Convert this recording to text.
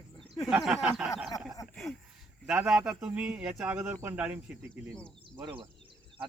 दादा, आता तुम्ही याच्या अगोदर पण डाळिंब शेती केलेली, बरोबर?